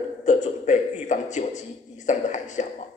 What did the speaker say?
的准备，预防9级以上的海啸。